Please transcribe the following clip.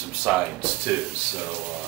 Some sides too, so.